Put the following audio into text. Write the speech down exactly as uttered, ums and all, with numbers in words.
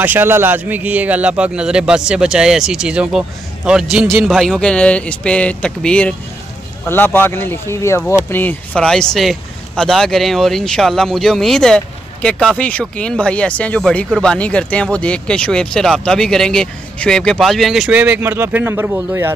माशाअल्लाह लाजमी कीजिएगा। अल्लाह पाक नज़र बद से बचाए ऐसी चीज़ों को। और जिन जिन भाइयों के इस पर तकबीर अल्लाह पाक ने लिखी हुई है वो अपनी फ़राइज़ से अदा करें। और इंशाअल्लाह मुझे उम्मीद है कि काफ़ी शौकीन भाई ऐसे हैं जो बड़ी कुर्बानी करते हैं, वो देख के शुएब से राब्ता भी करेंगे, शुएब के पास भी आएंगे। शुएब एक मरतबा फिर नंबर बोल दो यार।